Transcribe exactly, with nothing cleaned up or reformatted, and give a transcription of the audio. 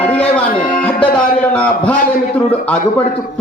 అడిగేవాణ్ణి. అడ్డదారిలో నా బాల్యమిత్రుడు అగుపడుతూ.